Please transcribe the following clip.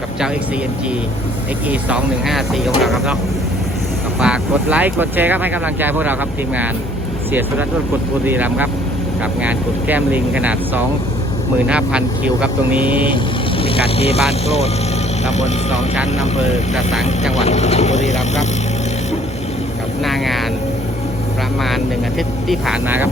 กับเจ้า XCMG XE 215C ของเราครับเนาะ ก็ฝากกดไลค์กดแชร์ครับให้กำลังใจพวกเราครับทีมงานเสียสุรัตน์รถขุดบุรีรัมย์ครับกับงานขุดแก้มลิงขนาด 25,000 คิวครับตรงนี้พิกัดที่บ้านโคลดตำบลสองชั้นอำเภอกระสังจังหวัดบุรีรัมย์ครับ กับหน้างาน ประมาณ1อาทิตย์ที่ผ่านมาครับ